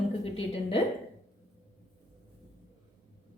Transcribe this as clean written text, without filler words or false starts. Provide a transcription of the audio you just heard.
നമുക്ക് കിട്ടിയിട്ടുണ്ട്.